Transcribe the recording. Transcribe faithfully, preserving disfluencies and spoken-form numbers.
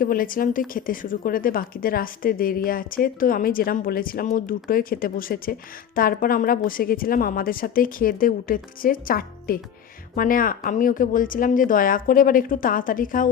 বলেছিলাম তুই খেতে শুরু করে দে, বাকিদের আসতে দেরি আছে। তো আমি যেরম বলেছিলাম ও দুটোই খেতে বসেছে। তারপর আমরা বসে গেছিলাম, আমাদের সাথেই খেয়ে দিয়ে উঠেছে চারটে। মানে আমি ওকে বলছিলাম যে দয়া করে এবার একটু তাড়াতাড়ি খা।